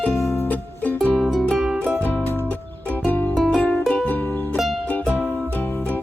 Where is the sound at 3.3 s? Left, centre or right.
Centre.